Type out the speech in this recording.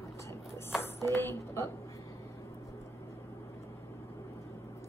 Take this thing up.